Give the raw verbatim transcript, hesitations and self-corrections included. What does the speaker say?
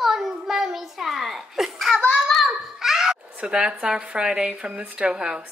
On Mummy's hat. So that's our Friday from the Stowe House.